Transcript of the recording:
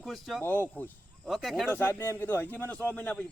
ખુશ છો? બહુ ખુશ. ઓકે. ખેડૂત હું તો સાહેબને એમ કીધું, હજી મને 100 મહિના પછી.